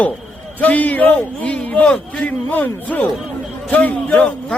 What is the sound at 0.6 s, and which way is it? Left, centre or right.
A man's voice, centre.